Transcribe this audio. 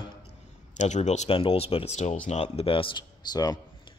Has rebuilt spindles, but it still is not the best. So.